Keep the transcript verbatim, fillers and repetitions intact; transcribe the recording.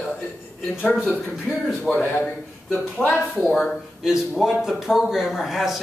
In terms of computers, what have you, the platform is what the programmer has to.